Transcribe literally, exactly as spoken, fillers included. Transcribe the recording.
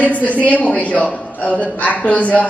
It's the same over here. Uh, the actors here.